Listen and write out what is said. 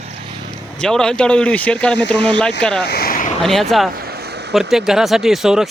जेवढा होईल तेवढा व्हिडिओ शेअर करा मित्रांनो, लाईक करा आणि ह्याचा प्रत्येक घरासाठी संरक्षण.